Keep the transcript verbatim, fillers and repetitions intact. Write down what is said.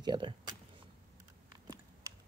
Together.